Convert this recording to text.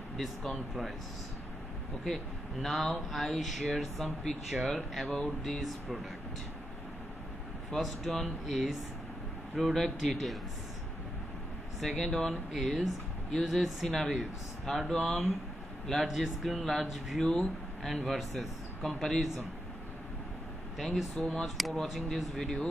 discount price. Okay, now I share some picture about this product. First one is product details. Second one is usage scenarios. Third one, large screen, large view and versus comparison. Thank you so much for watching this video.